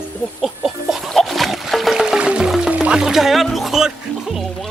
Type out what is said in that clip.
ปลาตัวใหญ่อะทุกคนโอ้โหบอก